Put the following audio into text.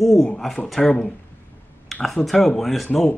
Ooh, I feel terrible. I feel terrible, and it's no.